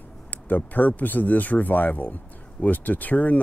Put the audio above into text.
The purpose of this revival was to turn